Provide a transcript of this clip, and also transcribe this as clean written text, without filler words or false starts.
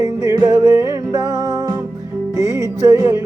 வேண்டாம். தீச்செயல்.